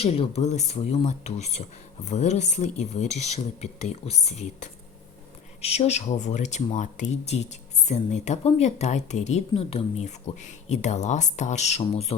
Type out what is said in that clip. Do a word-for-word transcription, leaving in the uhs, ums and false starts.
Любили свою матусю, виросли і вирішили піти у світ. Що ж, говорить мати, йдіть, сини, та пам'ятайте рідну домівку, і дала старшому.